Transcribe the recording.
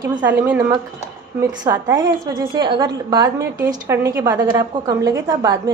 मसाले में नमक मिक्स आता है, इस वजह से अगर बाद में टेस्ट करने के बाद अगर आपको कम लगे तो आप बाद में।